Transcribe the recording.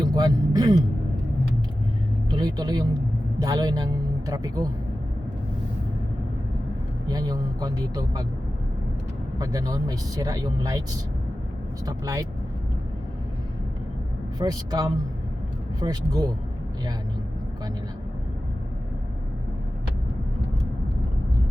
Yung kwan. Tuloy-tuloy yung daloy ng trapiko. Yan yung kwan dito pag ganon may sira yung lights, stop light. First come, first go. Yan yung kwan nila.